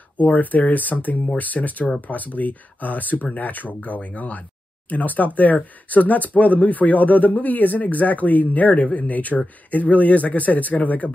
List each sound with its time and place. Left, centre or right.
0.2 s speech: left